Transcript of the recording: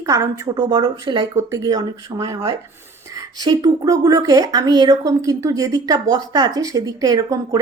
কারণ ছোট বড় সেলাই করতে গিয়ে অনেক সময় হয়। সেই টুকরোগুলোকে আমি এরকম কিন্তু যেদিকটা বস্তা আছে সেদিকটা এরকম করে।